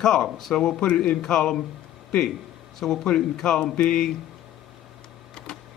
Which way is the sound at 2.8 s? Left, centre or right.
Centre.